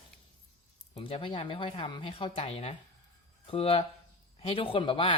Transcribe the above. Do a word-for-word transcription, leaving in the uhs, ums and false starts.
ผมจะพยายามไม่ค่อยทำให้เข้าใจนะ คือ ให้ทุกคนแบบว่า